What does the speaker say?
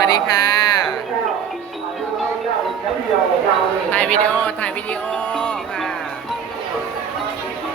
วัสดีค่ะ ถ่ายวิดีโอ ถ่ายวิดีโอค่ะ